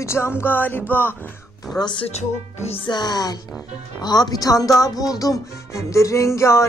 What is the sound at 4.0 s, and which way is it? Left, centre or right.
Speech, left.